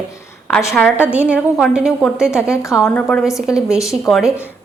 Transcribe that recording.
আর সারাটা দিন এরকম কন্টিনিউ করতেই থাকে, খাওয়ানোর পরে বেসিক্যালি বেশি করে।